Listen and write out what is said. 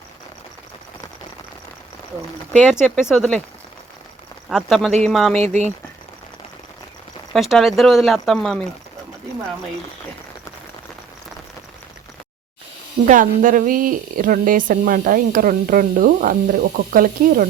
పేరు చెప్పేసి వదిలే. అత్తమ్మది మామయ్యది ఫస్ట్ వాళ్ళిద్దరు వదిలే, అత్తమ్మ మామయ్య. అత్తమ్మది మామయ్యది. ఇంకా అందరివి రెండేసి అనమాట. ఇంకా రెండు రెండు అందరి ఒక్కొక్కరికి రెండు.